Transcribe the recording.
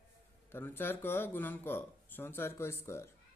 তার মানে চার ক গুণন ক সমান চার ক স্কোয়ার।